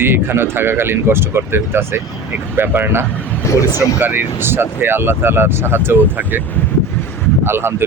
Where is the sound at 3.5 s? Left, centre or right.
Left.